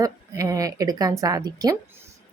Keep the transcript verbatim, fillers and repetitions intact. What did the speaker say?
എടുക്കാൻ സാധിക്കും.